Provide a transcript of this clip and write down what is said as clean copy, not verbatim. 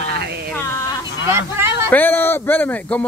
Pero, espérame, como